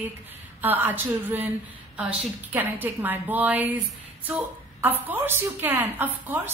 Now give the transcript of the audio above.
Our children? Can I take my boys? So of course you can. Of course.